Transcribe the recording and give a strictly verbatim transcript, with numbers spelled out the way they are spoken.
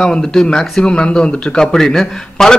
வந்துட்டு மேக்சிமம் நடந்து வந்துட்டு இருக்கு அப்படின்னு பல.